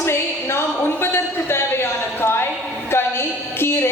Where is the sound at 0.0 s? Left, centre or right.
Left.